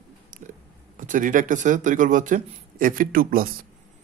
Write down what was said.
হচ্ছে রিডাক্টেস হয়ে তৈরি করবে হচ্ছে Fe2+।